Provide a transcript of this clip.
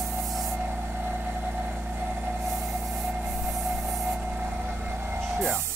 Chips.